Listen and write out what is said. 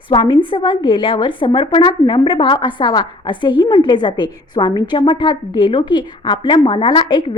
स्वामींसमोर गेल्यावर समर्पणात नम्र भाव असावा असेही म्हटले जाते. स्वामींच्या मठात गेलो की आपल्या मनाला एक.